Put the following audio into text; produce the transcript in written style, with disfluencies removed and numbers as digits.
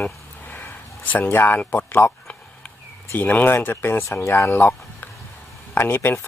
สัญญาณปลดล็อก สีน้ำเงินจะเป็นสัญญาณล็อก อันนี้เป็น